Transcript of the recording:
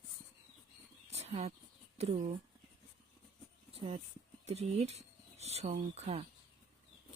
ছাত্র ছাত্রীর সংখ্যা।